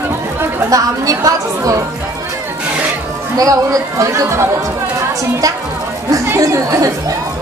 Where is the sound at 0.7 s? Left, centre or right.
Right.